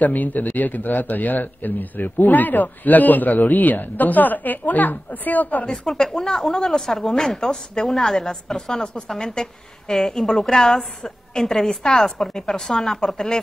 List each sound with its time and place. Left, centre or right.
0.0 s a man's voice: left
5.7 s speech: centre